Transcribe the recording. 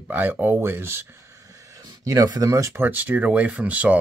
I always, you know, for the most part, steered away from Saw.